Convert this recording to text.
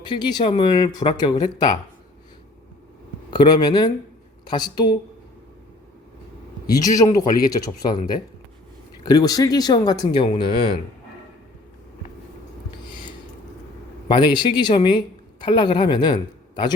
필기시험을 불합격을 했다. 그러면은 다시 또 2주 정도 걸리겠죠, 접수하는데. 그리고 실기시험 같은 경우는 만약에 실기시험이 탈락을 하면은 나중에